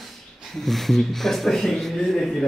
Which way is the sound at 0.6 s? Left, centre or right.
Centre.